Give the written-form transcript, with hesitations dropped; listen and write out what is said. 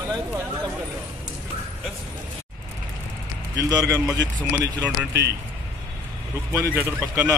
దిల్దార్ ఖాన్ మస్జిద్కి సంబంధించినటువంటి రుక్మణి థియేటర్ పక్కన.